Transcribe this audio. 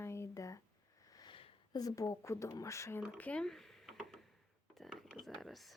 Йде збоку до машинки. Так, зараз.